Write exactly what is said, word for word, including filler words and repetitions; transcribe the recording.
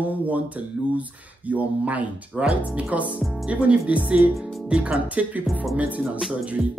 Don't want to lose your mind, right? Because even if they say they can take people for medicine and surgery,